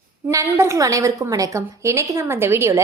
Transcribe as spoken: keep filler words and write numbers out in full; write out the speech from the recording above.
நண்பர்கள் அனைவருக்கும் வணக்கம். இன்னைக்கு நம்ம அந்த வீடியோல.